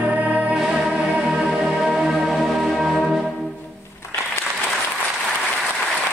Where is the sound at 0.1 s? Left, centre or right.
Right.